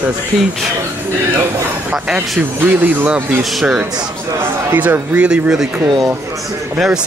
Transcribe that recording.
Says Peach. I actually really love these shirts. These are really, really cool. I've never seen